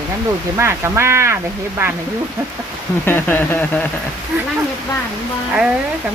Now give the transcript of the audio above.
งั้นลูกสิมาก็มาได้เฮ็ดบ้านให้อยู่ กำลังเฮ็ดบ้านบ่ เออก็